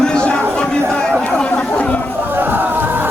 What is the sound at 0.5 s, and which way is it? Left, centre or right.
Chatter, centre.